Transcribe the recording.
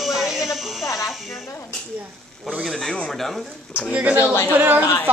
Where are you gonna put that after you're done? Yeah. What are we gonna do when we're done with it? You're gonna put it over the